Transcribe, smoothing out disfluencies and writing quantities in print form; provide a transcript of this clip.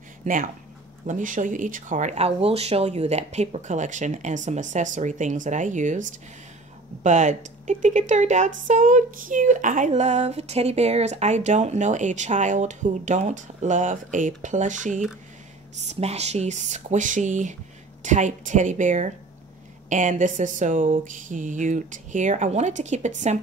Now, let me show you each card. I will show you that paper collection and some accessory things that I used, but I think it turned out so cute. I love teddy bears. I don't know a child who don't love a plushy, smashy, squishy type teddy bear. And this is so cute here. I wanted to keep it simple.